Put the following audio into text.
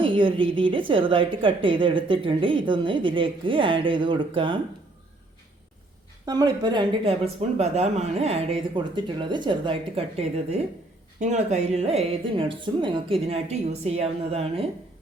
ഈ ഒരു രീതിയിൽ ചെറുതായിട്ട് കട്ട് ചെയ്തെടുത്തിട്ടുണ്ട്. ഇതൊന്ന് ഇതിലേക്ക് ആഡ് ചെയ്ത് കൊടുക്കാം. നമ്മളിപ്പോൾ 2 ടേബിൾ സ്പൂൺ ബദാമാണ് ആഡ് ചെയ്ത് കൊടുത്തിട്ടുള്ളത്, ചെറുതായിട്ട് കട്ട് ചെയ്തത്. നിങ്ങളെ കയ്യിലുള്ള ഏത് നട്ട്സും നിങ്ങൾക്ക് ഇതിനായിട്ട് യൂസ് ചെയ്യാവുന്നതാണ്.